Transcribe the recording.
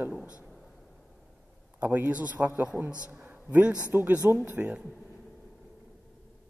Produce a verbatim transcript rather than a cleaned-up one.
Los. Aber Jesus fragt auch uns, willst du gesund werden?